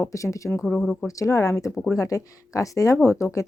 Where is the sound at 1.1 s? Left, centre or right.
Left.